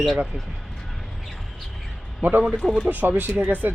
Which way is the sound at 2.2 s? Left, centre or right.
Right.